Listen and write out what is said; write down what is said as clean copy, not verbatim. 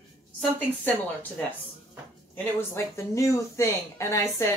Something similar to this. And it was like the new thing. And I said,